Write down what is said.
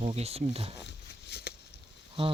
보겠습니다.